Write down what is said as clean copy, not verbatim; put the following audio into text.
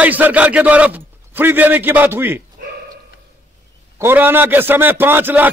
सरकार के द्वारा फ्री देने की बात हुई। कोरोना के समय 5 लाख।